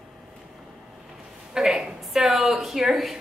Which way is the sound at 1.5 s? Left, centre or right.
Centre.